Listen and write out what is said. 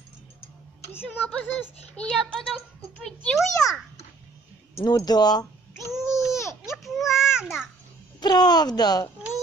Ты сама послушай, и я потом упустил я? Ну да. Нет, неправда. Правда.